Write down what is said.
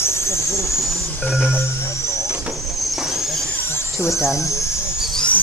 Tuatan.